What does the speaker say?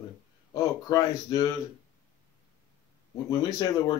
Oh, Christ, dude. When we say the word